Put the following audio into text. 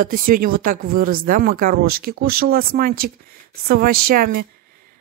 А ты сегодня вот так вырос, да? Макарошки кушал Османчик с овощами.